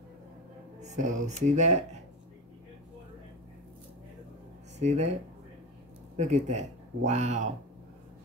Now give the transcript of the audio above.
So see that? See that? Look at that. Wow.